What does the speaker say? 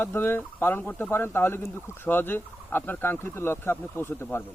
মাধ্যমে পালন করতে পারেন, তাহলে কিন্তু খুব সহজে আপনার কাঙ্ক্ষিত লক্ষ্যে আপনি পৌঁছতে পারবেন।